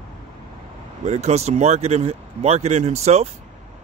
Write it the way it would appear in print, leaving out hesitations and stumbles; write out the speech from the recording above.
When it comes to marketing himself,